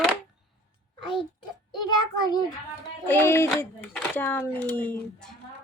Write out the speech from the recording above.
এই যে চামিচ।